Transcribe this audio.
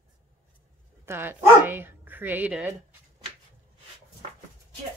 that I created. Get